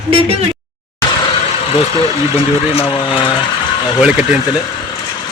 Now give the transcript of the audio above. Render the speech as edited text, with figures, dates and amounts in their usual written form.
ದೋಸ್ತು, ಈಗ ಬಂದೀವ್ರಿ ನಾವು ಹೋಳಿಕಟ್ಟಿ ಅಂತೇಳಿ.